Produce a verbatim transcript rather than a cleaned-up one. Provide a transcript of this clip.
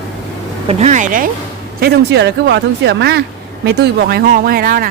เพิ่นให้เด้ใช้ถุงเสือแล้วคือบอกถุงเสือมาแม่ตุ้ยบอกให้ห่อมาให้เรานะ